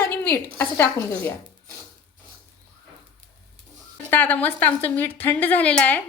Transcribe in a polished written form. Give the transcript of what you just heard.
आणि मीठ असं टाकून घेऊया. आता मस्त आमचं मीठ थंड झालेलं आहे.